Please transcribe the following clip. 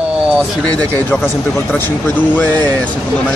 Si vede che gioca sempre col 3-5-2, secondo me.